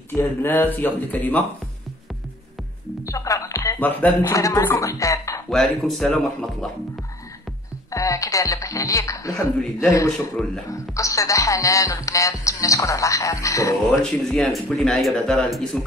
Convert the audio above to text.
يديها البنات ياخذ الكلمة. شكرا أستاذ. مرحبا بنتي. السلام عليكم أستاذ. وعليكم السلام ورحمة الله. كي داير؟ لاباس عليك؟ الحمد لله والشكر لله. استاذه حنان والبنات، نتمنى تكونوا على خير. كلشي مزيان. شكون اللي معايا بعدا؟ راه الاسم.